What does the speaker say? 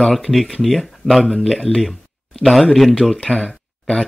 ល់គ្នាគ្នាដោយមិនលាក់លៀម ដោយរៀនយល់ថាការ